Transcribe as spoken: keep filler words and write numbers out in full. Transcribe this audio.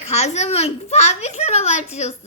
가슴을 팝잇으로 맞추셨어.